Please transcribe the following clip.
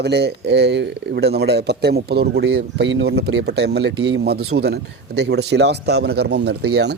രാവിലെ ഇവിടെ നമ്മുടെ 10:30 കൂടി പയ്യന്നൂരിന് പ്രിയപ്പെട്ട MLA TI Madhusoodanan അദ്ദേഹം ഇവിടെ ശിലാസ്ഥാപന കർമ്മം നടത്തുകയാണ്.